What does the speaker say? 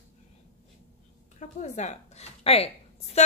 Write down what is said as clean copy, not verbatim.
How cool is that? All right. So